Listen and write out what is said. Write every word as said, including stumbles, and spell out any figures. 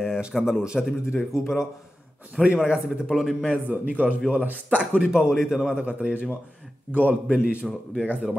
Scandaloso, sette minuti di recupero. Prima ragazzi mette il pallone in mezzo, Nicolas Viola, stacco di Pavoletti al novantaquattresimo, gol bellissimo, ragazzi.